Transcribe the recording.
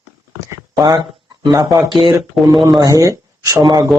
পাক নাপাকের কোনো নহে সমাগম।